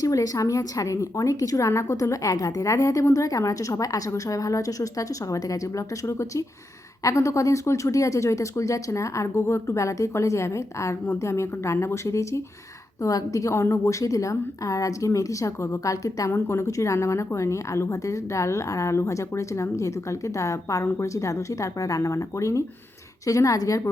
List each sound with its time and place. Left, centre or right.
0.0 s a woman's voice: left
6.1 s speech: left
13.0 s speech: left
14.0 s speech: left
16.3 s a woman's voice: left